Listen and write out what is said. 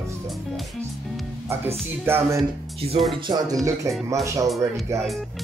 Stuff, guys. I can see Diamond, she's already trying to look like Masha already, guys.